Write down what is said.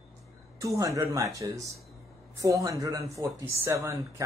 200 matches, 447